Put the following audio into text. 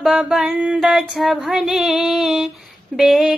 बन्द छ भने।